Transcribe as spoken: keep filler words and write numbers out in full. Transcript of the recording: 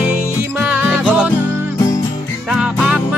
มาทน ถ้าปาก